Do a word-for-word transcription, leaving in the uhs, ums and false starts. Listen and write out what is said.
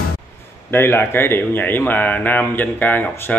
Đây là cái điệu nhảy mà nam danh ca Ngọc Sơn.